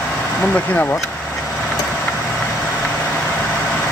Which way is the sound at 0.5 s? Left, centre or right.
Left.